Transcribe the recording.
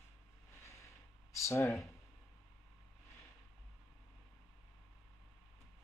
So.